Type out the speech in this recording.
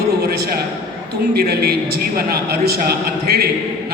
100 ವರ್ಷ ತುಂಬಿರಲಿ ಜೀವನ ಅರುಷ ಅಂತ ಹೇಳಿ.